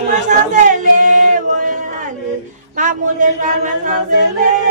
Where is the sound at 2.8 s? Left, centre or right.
Right.